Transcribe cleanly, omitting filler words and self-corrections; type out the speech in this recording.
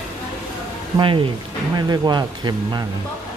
ไม่เรียกว่าเค็มมากนะ